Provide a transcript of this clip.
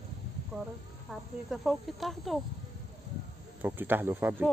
Agora a brita foi o que tardou. Foi o que tardou, foi a brita.